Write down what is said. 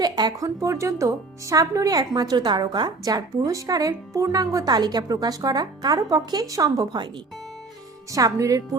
এখন পর্যন্ত শাবনূরই একমাত্র তারকা যার পুরস্কারের পূর্ণাঙ্গ তালিকা প্রকাশ করা কারো পক্ষে সম্ভব হয়নি। শাবনূরের।